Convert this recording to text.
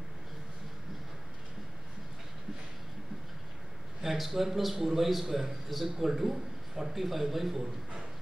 X square plus 4y square is equal to 45 by 4.